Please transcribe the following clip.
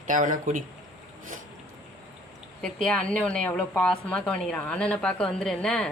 தேவைன்னா குடி. பத்தியா அண்ணன் உன்னை எவ்வளோ பாசமாக கவனிக்கிறான். அண்ணனை பார்க்க வந்துரு என்ன.